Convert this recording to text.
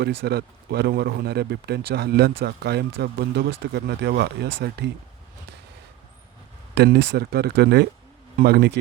परिसरात वारंवार होणाऱ्या बिबट्यांच्या हल्ल्यांचा कायमचा बंदोबस्त करण्यात यावा, यासाठी त्यांनी सरकारकडे मागणी केली.